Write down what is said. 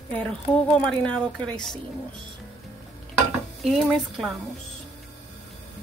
El jugo marinado que le hicimos. Y mezclamos.